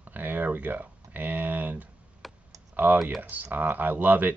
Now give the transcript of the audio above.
There we go. And oh yes, I love it.